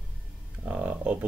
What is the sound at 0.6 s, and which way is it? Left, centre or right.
Speech, centre.